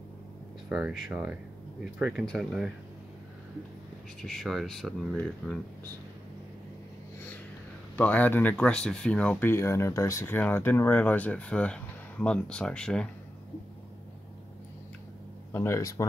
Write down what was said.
He's very shy. He's pretty content though. He's just shy to sudden movements. But I had an aggressive female betta in her basically, and I didn't realise it for months actually. I noticed when